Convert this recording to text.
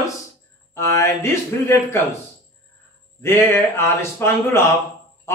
And these free radicals, they are responsible of